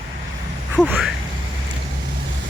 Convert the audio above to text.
Фух.